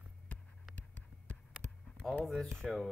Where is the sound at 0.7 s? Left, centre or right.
Left.